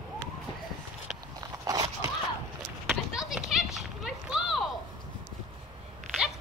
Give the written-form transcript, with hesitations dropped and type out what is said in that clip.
Oh wow! I felt it catch my fall. That's